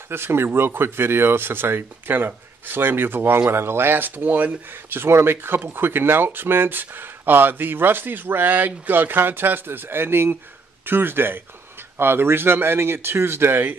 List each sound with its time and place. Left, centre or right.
0.1 s speech: right